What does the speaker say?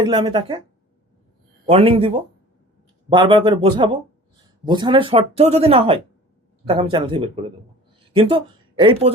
দেখলে আমি তাকে ওয়ার্নিং দিব, বারবার করে বোঝাবো, বোঝানোর সত্ত্বেও যদি না হয় তাকে আমি চ্যানেল থেকে বের করে দেবো। কিন্তু এই।